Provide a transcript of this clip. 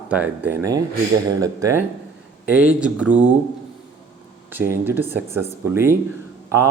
ಇದ್ದೇನೆ. ಹೀಗೆ ಹೇಳುತ್ತೆ, "Age group changed successfully."